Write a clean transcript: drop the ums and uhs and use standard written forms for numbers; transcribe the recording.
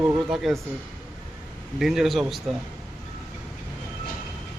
বড় করে তাকিয়ে আছে, ডেঞ্জারাস অবস্থা।